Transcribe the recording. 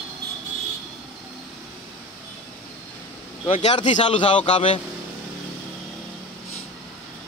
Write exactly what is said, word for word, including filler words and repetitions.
તો ક્યારથી ચાલુ થાવ કામે?